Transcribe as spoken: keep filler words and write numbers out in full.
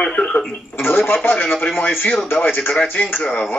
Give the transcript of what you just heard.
Вы попали на прямой эфир. Давайте коротенько.